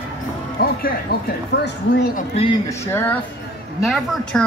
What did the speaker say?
Okay. First rule of being a sheriff, never turn.